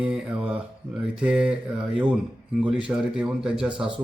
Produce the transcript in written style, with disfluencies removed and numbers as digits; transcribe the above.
इथे येऊन हिंगोली शहर इथे येऊन त्यांच्या सासू.